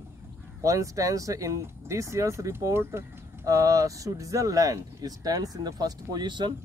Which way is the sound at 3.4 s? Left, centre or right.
Right.